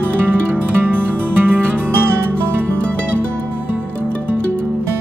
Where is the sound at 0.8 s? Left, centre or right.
Right.